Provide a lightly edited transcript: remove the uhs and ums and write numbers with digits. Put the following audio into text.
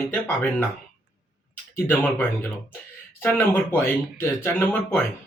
পাবেন না। 3 নম্বর পয়েন্ট গেল। 4 নম্বর পয়েন্ট।